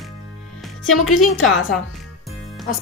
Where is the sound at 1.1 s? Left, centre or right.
Left.